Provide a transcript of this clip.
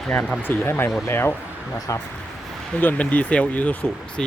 งานทำสีให้ใหม่หมดแล้วนะครับเครื่องยนต์เป็นดีเซล Isuzu.